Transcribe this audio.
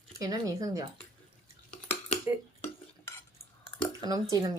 เห็นว่ามีครึ่งเดียว ขนมจีน